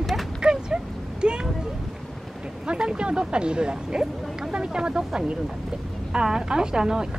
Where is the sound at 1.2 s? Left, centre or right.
Centre.